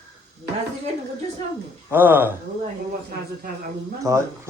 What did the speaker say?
Nazire'nin kocası almış. Ha. Vallahi. Kova taze taze alınmaz mı?